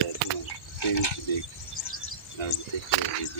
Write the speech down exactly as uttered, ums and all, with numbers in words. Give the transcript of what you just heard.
Things big. I will take care of it.